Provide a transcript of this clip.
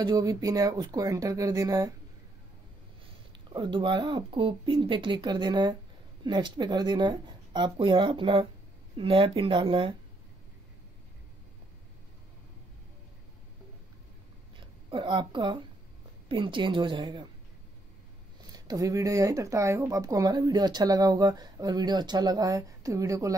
जो भी पिन है उसको एंटर कर देना है और दोबारा आपको पिन पे क्लिक कर देना है, नेक्स्ट पे कर देना है। आपको यहाँ अपना नया पिन डालना है और आपका पिन चेंज हो जाएगा। तो फिर वीडियो यहीं तक था। I hope आपको हमारा वीडियो अच्छा लगा होगा। अगर वीडियो अच्छा लगा है तो वीडियो को